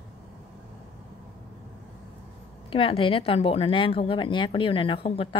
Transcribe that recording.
Các bạn thấy là toàn bộ là nang không các bạn nhé, có điều là nó không có to.